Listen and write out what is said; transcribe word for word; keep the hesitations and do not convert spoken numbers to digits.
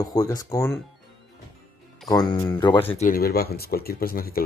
Juegas con con robar sentido de nivel bajo. Entonces cualquier personaje que lo